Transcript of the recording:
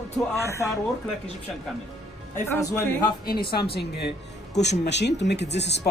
2 hour firework like Egyptian camel. If as well you have any something cushion machine to make it this.